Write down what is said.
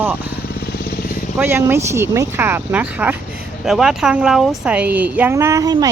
ก็ยังไม่ฉีกไม่ขาดนะคะ แต่ว่าทางเราใส่ยางหน้าให้ใหม่